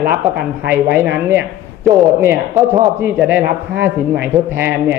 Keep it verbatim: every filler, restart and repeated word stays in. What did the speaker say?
รับประกันภัยไว้นั้นเนี่ยโจทก์เนี่ยก็ชอบที่จะได้รับค่าสินไหมทดแทนเนี่ย